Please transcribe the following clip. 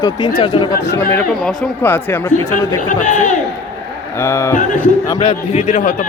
তো 3-4 জনের কথা শুনলাম, এরকম অসংখ্য আছে, আমরা পিছনেও দেখতে পাচ্ছি। আমরা ধীরে ধীরে হয়তো।